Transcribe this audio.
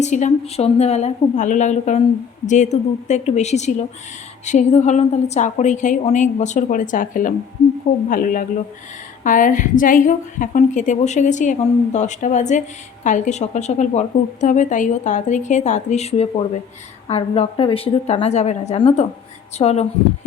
ছিলাম সন্ধ্যাবেলা, খুব ভালো লাগলো, কারণ যেহেতু দুধটা একটু বেশি ছিল সেহেতু ভাবলাম তাহলে চা করেই খাই। অনেক বছর পরে চা খেলাম, খুব ভালো লাগলো। আর যাই হোক, এখন খেতে বসে গেছি, এখন 10টা বাজে। কালকে সকাল সকাল বরকে উঠতে হবে, তাই ও তাড়াতাড়ি খেয়ে তাড়াতাড়ি শুয়ে পড়বে। আর ব্লগটা বেশি দূর টানা যাবে না, জানো তো। চলো।